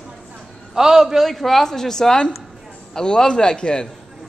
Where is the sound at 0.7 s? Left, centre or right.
Centre.